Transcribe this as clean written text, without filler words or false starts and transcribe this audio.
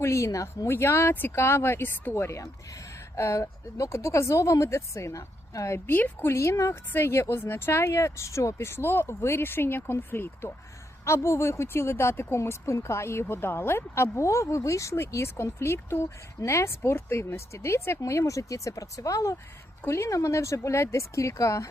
Колінах. Моя цікава історія. Доказова медицина. Біль в колінах — це означає, що пішло вирішення конфлікту. Або ви хотіли дати комусь пинка і його дали, або ви вийшли із конфлікту неспортивності. Дивіться, як в моєму житті це працювало. Коліна мене вже болять десь кілька.